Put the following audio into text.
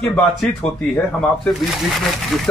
की बातचीत होती है, हम आपसे बीच बीच में।